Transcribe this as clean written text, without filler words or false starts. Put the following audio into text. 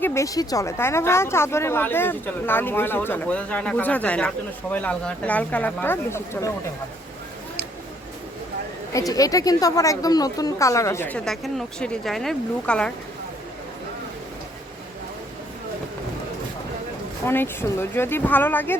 বেশি চলে, তাই না ভাইয়া? চাদরের মধ্যে লালই বেশি চলে, বোঝা যায় না, সবাই লাল কালারটা বেশি চলে। এই যে এটা কিন্তু আবার একদম নতুন কালার আসছে, দেখেন নকশি ডিজাইনের ব্লু কালার, অনেক সুন্দর। যদি ভালো লাগে।